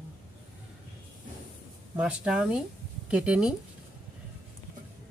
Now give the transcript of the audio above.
মাছটা আমি কেটে নিই।